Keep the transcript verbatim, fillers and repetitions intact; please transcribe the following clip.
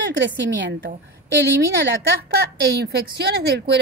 El crecimiento, elimina la caspa e infecciones del cuero.